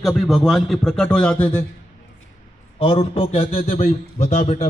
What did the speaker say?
कभी भगवान जी प्रकट हो जाते थे और उनको कहते थे, भाई बता बेटा।